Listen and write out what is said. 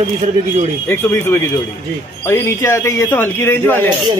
20 रुपए की जोड़ी। 120 रुपए की जोड़ी जी। और ये नीचे आते हैं ये सब हल्की रेंज वाले हैं।